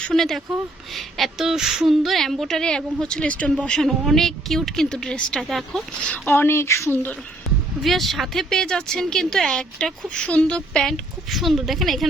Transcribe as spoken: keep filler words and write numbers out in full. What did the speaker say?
শুনে দেখো, এত সুন্দর এম্বোটারি এবং হচ্ছে স্টোন বসানো, অনেক কিউট কিন্তু ড্রেসটা, দেখো অনেক সুন্দর। ভিউয়ার্স, সাথে পেয়ে যাচ্ছেন কিন্তু একটা খুব সুন্দর প্যান্ট, খুব সুন্দর। দেখেন এখানে।